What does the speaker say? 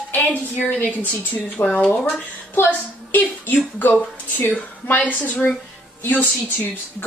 And here they can see tubes going all over. Plus, if you go to Mydas's room, you'll see tubes